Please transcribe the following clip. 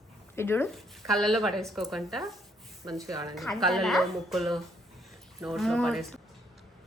ఇది చూడు. కళ్ళల్లో పడేసుకోకుండా మంచిగా ఆడండి. కళ్ళల్లో, ముక్కులో, నోట్లో పడేసుకో.